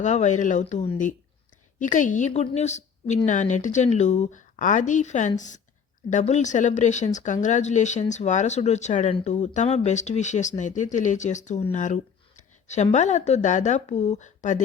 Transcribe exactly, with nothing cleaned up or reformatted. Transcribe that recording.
Viral అవుతూ ఉంది. ఇక ఈ గుడ్ న్యూస్ విన్న నెటిజన్లు ఆది fans double celebrations, congratulations, వారసుడు వచ్చాడంటూ తమ బెస్ట్ విషెస్ని అయితే తెలియజేస్తూ ఉన్నారు. శంబాలాతో దాదాపు పదే.